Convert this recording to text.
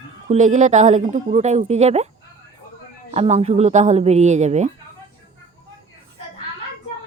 খুলে গেলে তাহলে কিন্তু পুরোটাই উঠে যাবে আর মাংসগুলো তাহলে বেরিয়ে যাবে।